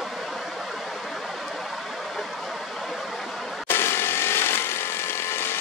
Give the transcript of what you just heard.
(no speech)